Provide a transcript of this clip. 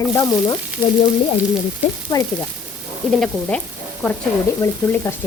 രണ്ടോ മൂന്നോ വലിയ ഉള്ളി അരിഞ്ഞതിട്ട് വഴറ്റുക. ഇതിന്റെ കൂടെ കുറച്ചുകൂടി വെളുത്തുള്ളി ക്രഷ്.